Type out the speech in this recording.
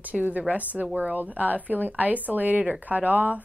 to the rest of the world, feeling isolated or cut off.